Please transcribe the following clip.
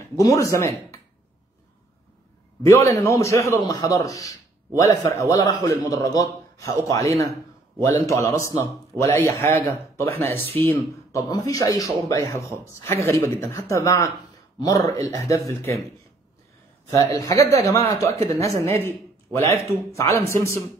جمهور الزمالك بيعلن ان هو مش هيحضر وما حضرش ولا فرقه ولا راحوا للمدرجات، حقكم علينا ولا انتوا على راسنا ولا اي حاجة، طب إحنا اسفين، طب ما فيش اي شعور باي حاجة خالص. حاجة غريبة جدا حتى مع مر الأهداف بالكامل. فالحاجات دي يا جماعة تؤكد ان هذا النادي ولاعيبته في عالم سمسم.